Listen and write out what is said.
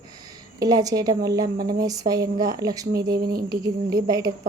ఇలా చేయడం వల్ల మనమే స్వయంగా లక్ష్మీదేవిని ఇంటికి నుండి బయటకు.